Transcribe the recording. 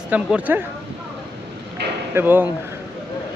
বিশ্রাম করছে এবং।